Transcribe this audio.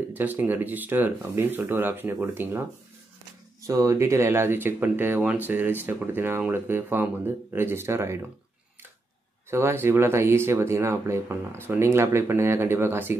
Just நீங்கள் register அப்படின்னு சொல்லிட்டு ஒரு ஆப்ஷனை கொடுத்தீங்களா, ஸோ டீட்டெயில் எல்லாத்தையும் செக் பண்ணிட்டு ஒன்ஸ் ரெஜிஸ்டர் கொடுத்தீங்கன்னா உங்களுக்கு ஃபார்ம் வந்து ரெஜிஸ்டர் ஆகிடும். ஸோ காய்ஸ், இவ்வளோ தான், ஈஸியாக பார்த்தீங்கன்னா அப்ளை பண்ணலாம். ஸோ நீங்களும் அப்ளை பண்ணுங்கள், கண்டிப்பாக காசி.